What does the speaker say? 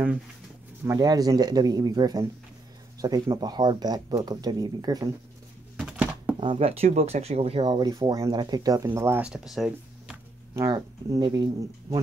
My dad is into W.E.B. Griffin, so I picked him up a hardback book of W.E.B. Griffin. I've got two books actually over here already for him that I picked up in the last episode. Or maybe one.